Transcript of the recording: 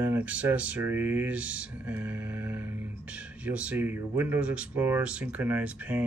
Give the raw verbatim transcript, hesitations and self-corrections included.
Then accessories, and you'll see your Windows Explorer, synchronize paint.